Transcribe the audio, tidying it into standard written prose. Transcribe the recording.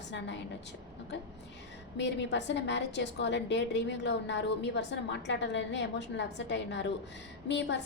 Person అన్న అయి ఉండొచ్చు. ఓకే, మీరు మీ పర్సన్ మ్యారేజ్ చేసుకోవాలని డే డ్రీమింగ్లో ఉన్నారు. మీ పర్సన్ మాట్లాడాలని ఎమోషనల్ అప్సెట్ అయి ఉన్నారు. మీ పర్సన్.